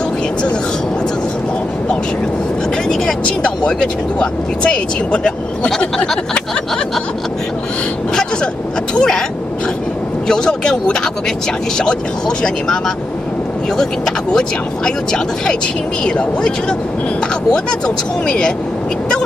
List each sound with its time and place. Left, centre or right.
3.3 s speech: centre
8.1 s vehicle: centre
8.9 s speech: centre
10.2 s speech: centre
16.0 s speech: centre